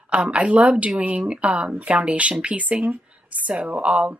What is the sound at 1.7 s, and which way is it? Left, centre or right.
Speech, right.